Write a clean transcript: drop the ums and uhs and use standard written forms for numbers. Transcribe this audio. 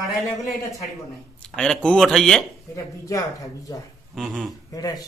ବାଡ଼ାଇଲା ବୋଲେ ଏଇଟା ଛାଡ଼ିବ ନାହିଁ। ଆଜ୍ଞା, କୋଉ ଅଠା ଇଏ? ଏଇଟା ବିଜା ଅଠା, ବିଜା। ହୁଁ ହୁଁ। ଏଇଟା।